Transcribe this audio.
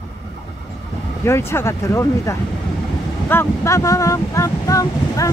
열차가 들어옵니다. 빵 빠바방 빵빵 빵.